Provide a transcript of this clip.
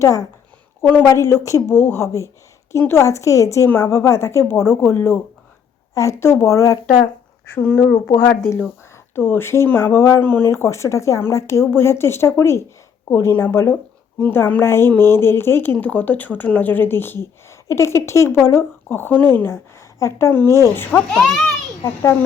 কোনো বাড়ির লক্ষ্মী বউ হবে, কিন্তু আজকে যে মা বাবা তাকে বড় করলো, এত বড় একটা সুন্দর উপহার দিল, তো সেই মা বাবার মনের কষ্টটাকে আমরা কেউ বোঝার চেষ্টা করি? করি না বলো? কিন্তু আমরা এই মেয়েদেরকেই কিন্তু কত ছোট নজরে দেখি। এটা কি ঠিক বলো? কখনোই না। একটা মেয়ে সব পারে, একটা।